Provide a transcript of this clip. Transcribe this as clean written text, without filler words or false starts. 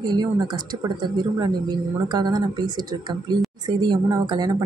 உன்னை கஷ்டப்படுத்த விரும்பல நிவின், உனக்காக தான் நான் பேசிகிட்டு இருக்கேன். ப்ளீஸ் செய்து யமுனாவை கல்யாணம்.